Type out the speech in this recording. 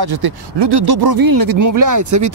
Гаджети. Люди добровільно відмовляються від.